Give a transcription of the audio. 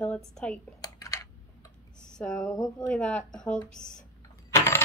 Until it's tight. So hopefully that helps.